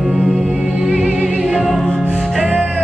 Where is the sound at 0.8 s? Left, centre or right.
Centre.